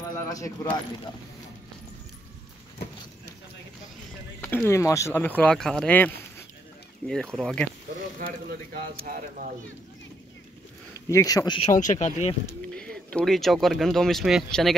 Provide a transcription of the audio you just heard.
खुराक। ये माशाअल्लाह अभी खुराक खा रहे हैं। ये खुराक है, ये शौक से खाती हैं। थोड़ी चौकर गंदम इसमें चने का।